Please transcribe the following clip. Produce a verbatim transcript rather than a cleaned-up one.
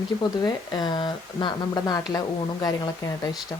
എനിക്ക് പൊതുവേ നമ്മുടെ നാട്ടിലെ ഊണും കാര്യങ്ങളൊക്കെയാണ് കേട്ടോ ഇഷ്ടം.